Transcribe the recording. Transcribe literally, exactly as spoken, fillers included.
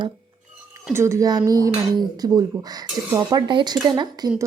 যদিও আমি মানে কি বলবো যে প্রপার ডায়েট সেটা না, কিন্তু।